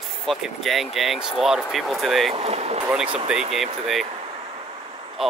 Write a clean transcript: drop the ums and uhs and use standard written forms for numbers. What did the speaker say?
Fucking gang squad of people today. Running some day game today.